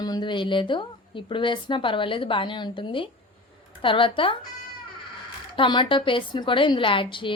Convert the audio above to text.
ముందు వేయలేదు, ఇప్పుడు వేసినా పర్వాలేదు, బాగానే ఉంటుంది. తర్వాత టమాటో పేస్ట్ని కూడా ఇందులో యాడ్ చేయండి.